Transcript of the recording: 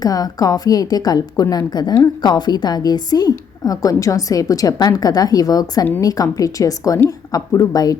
Coffee అయితే కలుపుకున్నాను కదా, coffee తాగేసి కొంచెం సేపు చెప్పాను కదా ఈ వర్క్స్ అన్నీ కంప్లీట్ చేసుకొని అప్పుడు బయట.